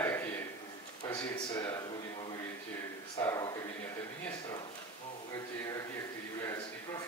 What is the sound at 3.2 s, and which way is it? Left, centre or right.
Speech, centre.